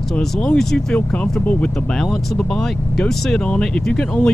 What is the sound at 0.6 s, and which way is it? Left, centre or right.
Speech, centre.